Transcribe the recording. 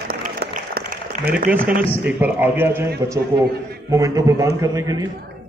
मैं रिक्वेस्ट करना एक बार आगे आ जाएं बच्चों को मोमेंटो प्रदान करने के लिए।